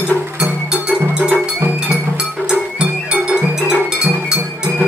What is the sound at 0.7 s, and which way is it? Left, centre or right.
Music, centre.